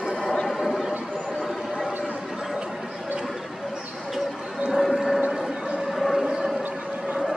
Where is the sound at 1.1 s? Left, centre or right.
Left.